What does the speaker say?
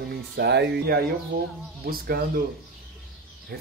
Ensaio, e aí eu vou buscando.